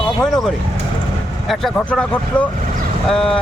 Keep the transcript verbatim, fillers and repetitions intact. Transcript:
অভয়নগরে একটা ঘটনা ঘটলো।